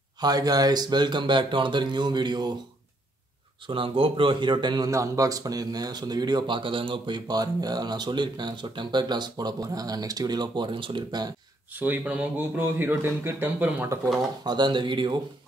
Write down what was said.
Hi guys, welcome back to another new video. So நான் GoPro Hero 10 வந்து unbox பண்ணியிருந்தேன். So இந்த video பார்க்காதவங்க போய் பாருங்கள். நான் சொல்லியிருப்பேன், so temper glass போட போகிறேன், நான் நெக்ஸ்ட் வீடியோவில் போடுறேன்னு சொல்லியிருப்பேன். ஸோ இப்போ நம்ம GoPro Hero 10க்கு டெம்பர் மாட்ட போகிறோம். அதான் இந்த வீடியோ.